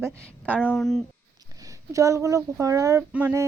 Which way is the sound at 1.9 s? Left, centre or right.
Right.